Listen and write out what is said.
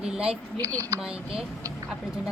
Life બ્યુટિકમાં કે આપણે.